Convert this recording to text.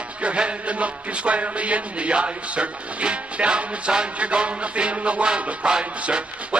Your head and look him squarely in the eye, sir. Deep down inside you're gonna feel the world of pride, sir.